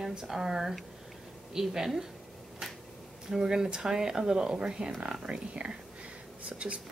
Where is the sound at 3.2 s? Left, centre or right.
Centre.